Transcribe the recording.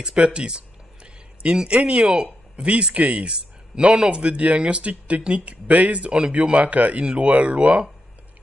Expertise. In any of these cases, none of the diagnostic technique based on a biomarker in Lualua.